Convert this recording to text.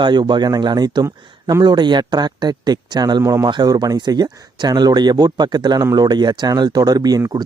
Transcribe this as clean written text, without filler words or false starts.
உபகரணங்கள் அனைத்தும் நம்மளுடைய tractor tech channel மூலமாக விற்பனை செய்ய சேனலுடைய போர்ட் பக்கத்தில் நம்மளுடைய சேனல் தொடர்பு எண்.